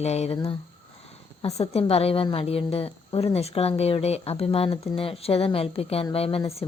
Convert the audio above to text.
ായിരുന്നു. അസത്യം പറയുവാൻ മടിയുണ്ട്. ഒരു നിഷ്കളങ്കയുടെ അഭിമാനത്തിന് ക്ഷതമേൽപ്പിക്കാൻ വൈമനസ്യം.